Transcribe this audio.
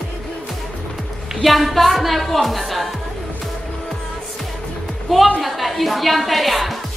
Янтарная комната. Комната из янтаря.